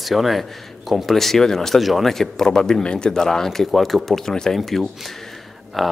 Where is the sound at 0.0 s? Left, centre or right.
Centre.